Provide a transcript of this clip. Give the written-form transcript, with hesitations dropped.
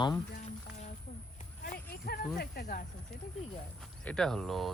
আরে এখানেও তো একটা গাছ আছে, এটা কি গাছ? এটা হলো।